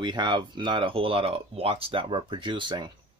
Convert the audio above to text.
We have not a whole lot of watts that we're producing.